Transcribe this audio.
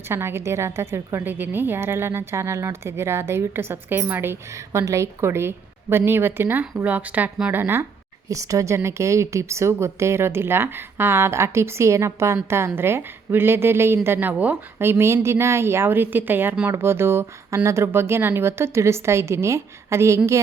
ಚೆನ್ನಾಗಿದ್ದೀರಾ ಅಂತ ತಿಳ್ಕೊಂಡಿದ್ದೀನಿ. ಯಾರೆಲ್ಲ ನನ್ನ ಚಾನಲ್ ನೋಡ್ತಿದ್ದೀರಾ, ದಯವಿಟ್ಟು ಸಬ್ಸ್ಕ್ರೈಬ್ ಮಾಡಿ, ಒಂದು ಲೈಕ್ ಕೊಡಿ. ಬನ್ನಿ, ಇವತ್ತಿನ ವ್ಲಾಗ್ ಸ್ಟಾರ್ಟ್ ಮಾಡೋಣ. ಎಷ್ಟೋ ಜನಕ್ಕೆ ಈ ಟಿಪ್ಸು ಗೊತ್ತೇ ಇರೋದಿಲ್ಲ. ಆ ಟಿಪ್ಸ್ ಏನಪ್ಪ ಅಂತ ಅಂದರೆ, ವೀಳ್ಯದೆಲೆಯಿಂದ ನಾವು ಈ ಮೆಹಂದಿನ ಯಾವ ರೀತಿ ತಯಾರು ಮಾಡ್ಬೋದು ಅನ್ನೋದ್ರ ಬಗ್ಗೆ ನಾನಿವತ್ತು ತಿಳಿಸ್ತಾ ಇದ್ದೀನಿ. ಅದು ಹೆಂಗೆ.